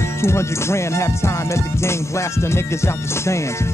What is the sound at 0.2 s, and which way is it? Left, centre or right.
Music, left.